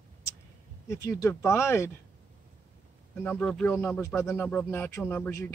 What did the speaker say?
If you divide the number of real numbers by the number of natural numbers, you